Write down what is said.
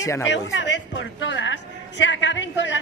De una vez por todas se acaben con las